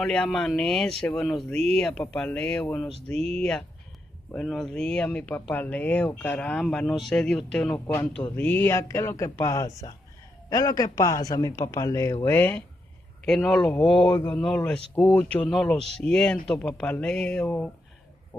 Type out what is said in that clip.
Le amanece? Buenos días, papá Leo, buenos días. Buenos días, mi papá Leo, caramba, no sé de usted unos cuantos días. ¿Qué es lo que pasa? ¿Qué es lo que pasa, mi papá Leo, eh? Que no lo oigo, no lo escucho, no lo siento, papá Leo.